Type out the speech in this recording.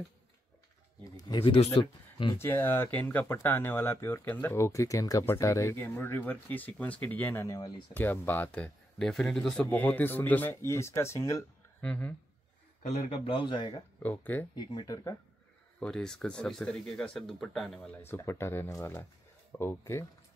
ये भी दोस्तों नीचे कैन का पट्टा आने वाला प्योर के अंदर। ओके, can का पट्टा रहेगा, एम्ब्रॉयडरी वर्क की सीक्वेंस की डिजाइन आने वाली सर। क्या बात है, डेफिनेटली दोस्तों बहुत ही सुंदर। में ये इसका सिंगल कलर का ब्लाउज आएगा। ओके, 1 मीटर का। और ये इसका इस तरीके का सर दुपट्टा आने वाला है, दुपट्टा रहने वाला है। ओके।